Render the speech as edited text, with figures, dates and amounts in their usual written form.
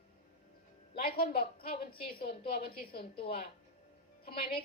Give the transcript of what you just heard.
หลายคนบอกเข้าบัญชีส่วนตัวบัญชีส่วนตัว ทำไมไม่